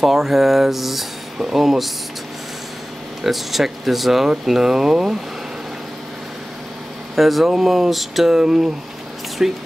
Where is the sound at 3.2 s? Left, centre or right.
Centre.